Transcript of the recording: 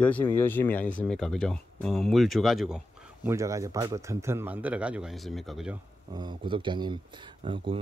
열심히 열심히 아니습니까? 그죠? 물 줘가지고 발부 튼튼 만들어 가지고 아니습니까? 그죠? 구독자님,